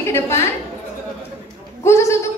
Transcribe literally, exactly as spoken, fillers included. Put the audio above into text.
Ke depan. Khusus untuk